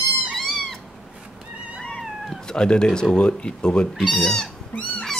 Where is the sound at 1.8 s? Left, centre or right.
Centre.